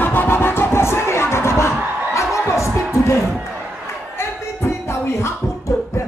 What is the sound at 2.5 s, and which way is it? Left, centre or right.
Music, left.